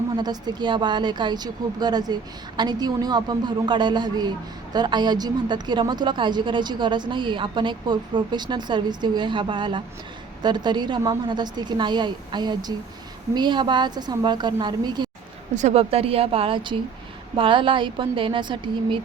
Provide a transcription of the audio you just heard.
म्हणत असते की या बाळाला एका आईची खूप गरज आहे आणि ती उणीव आपण भरून काढायला हवी आहे. तर आई आजी म्हणतात की रमा, तुला काळजी करायची गरज नाही आहे, आपण एक प्रोफेशनल सर्व्हिस देऊया ह्या बाळाला. तर तरी रमा म्हणत असते की नाही आई आजी, मी ह्या बाळाचा सांभाळ करणार, मी घे जबाबदारी या बाळाची, बाळाला आई पण देण्यासाठी मी.